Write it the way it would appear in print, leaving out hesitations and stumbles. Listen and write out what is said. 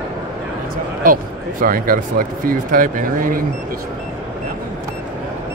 Oh, sorry, got to select the fuse type and rating. This one.